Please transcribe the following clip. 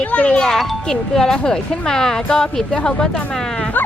เกลือกลิ่นเกลือระเหยขึ้นมา ก็ผีเสื้อเขาก็จะมา